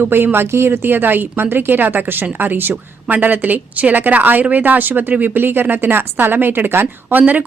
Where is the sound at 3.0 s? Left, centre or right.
Right.